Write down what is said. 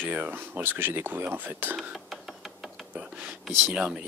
Voilà ce que j'ai découvert en fait. Ici là, mais.